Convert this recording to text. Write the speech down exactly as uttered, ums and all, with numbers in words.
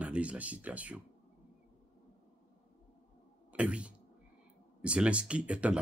Analyse la situation. Et oui, Zelensky est un.